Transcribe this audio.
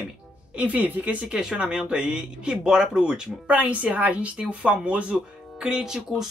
Enfim, fica esse questionamento aí e bora pro último. Pra encerrar, a gente tem o famoso crítico.